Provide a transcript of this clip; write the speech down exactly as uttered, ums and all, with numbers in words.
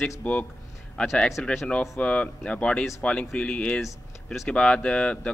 Book. अच्छा, acceleration of bodies falling freely is, फिर उसके बाद द।